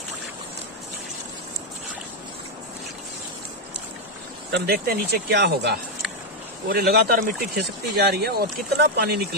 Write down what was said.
तो हम देखते हैं नीचे क्या होगा। और ये लगातार मिट्टी खिसकती जा रही है और कितना पानी निकले।